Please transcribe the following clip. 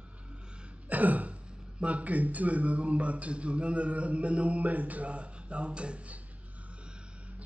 Ma che doveva combattere tu? Non era nemmeno un metro l'altezza.